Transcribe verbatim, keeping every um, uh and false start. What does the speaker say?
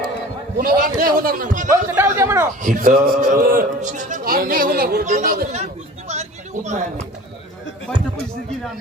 कोणावर अन्याय होणार नाही. जाऊ दे म्हणा. इथं अन्याय होणार.